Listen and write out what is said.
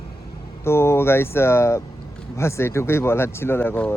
তো গাইস বাস এটুকুই বলার ছিল। দেখো।